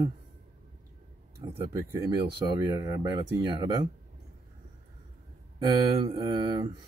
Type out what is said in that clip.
Dat heb ik inmiddels alweer bijna 10 jaar gedaan. En